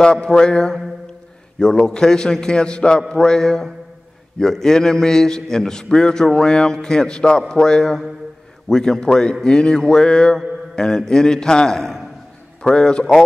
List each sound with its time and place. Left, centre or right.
0.0 s a man's voice: centre